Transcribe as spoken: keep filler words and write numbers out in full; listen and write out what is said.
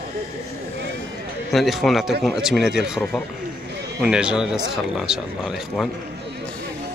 هنا الاخوان نعطيكم اثمنه ديال الخروفه والنعجه الا سخر الله ان شاء الله الاخوان.